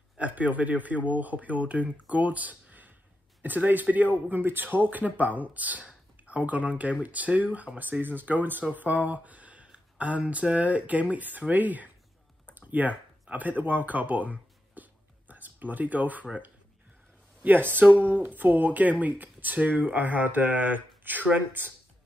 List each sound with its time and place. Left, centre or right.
0.2 s speech: right
12.5 s a sound: right
17.4 s speech: right